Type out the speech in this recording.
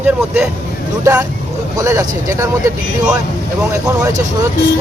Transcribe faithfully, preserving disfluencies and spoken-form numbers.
মধ্যে দুটা কলেজ আছে যেটার মধ্যে ডিগ্রি হয় এবং এখন হয়েছে সৈয়দ।